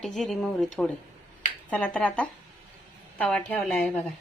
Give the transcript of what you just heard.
जिरी मोहरी थोडी. चला तर आता तवा ठेवला आहे बघा.